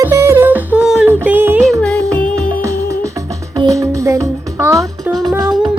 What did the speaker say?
கதரும் போல் தேவனே, எந்தன் ஆத்துமாவும்.